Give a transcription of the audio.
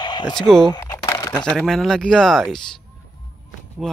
Let's go. Kita cari mainan lagi guys.